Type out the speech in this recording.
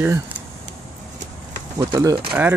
Here with the little